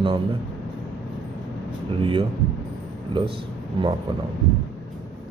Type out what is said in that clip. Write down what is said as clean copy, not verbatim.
नाम है रिया प्लस माँ का नाम।